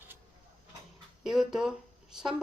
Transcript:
이것도 3번.